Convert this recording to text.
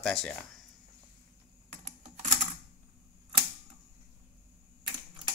Tes ya.